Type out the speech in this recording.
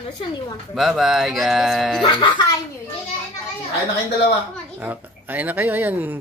Which one do you want first? Bye-bye, guys. I knew you. Kain na kayong dalawa. Ah, kain na kayo. Ayan.